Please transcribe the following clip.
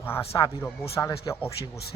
ဟာစပြီးတော့ Mo Salah ရဲ့ option ကို